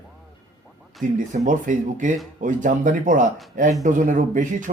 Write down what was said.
3 December ফেসবুকে ওই জামদানি পরা এক ডজনেরও বেশি।